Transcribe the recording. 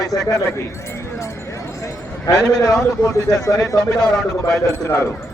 సెకండ్లకి 8 రౌండ్లు పూర్తి చేసుకుని 9వ రౌండ్కు బయలుదేరుతున్నారు.